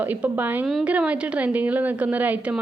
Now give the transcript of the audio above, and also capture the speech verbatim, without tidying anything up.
ഇപ്പോൾ ഭയങ്കരമായിട്ട് ട്രെൻഡിങ്ങിൽ നിൽക്കുന്ന ഒരു ഐറ്റം.